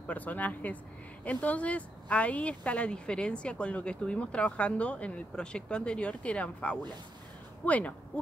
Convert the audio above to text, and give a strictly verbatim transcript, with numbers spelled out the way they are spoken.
Personajes. Entonces ahí está la diferencia con lo que estuvimos trabajando en el proyecto anterior, que eran fábulas. Bueno,